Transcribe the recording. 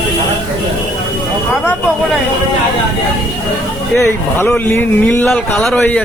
আবার পকোড়া। এই ভালো নীল লাল কালার হয়ে।